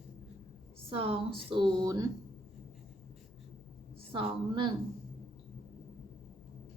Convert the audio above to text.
20 21